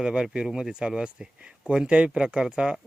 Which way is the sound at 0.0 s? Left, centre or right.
Centre.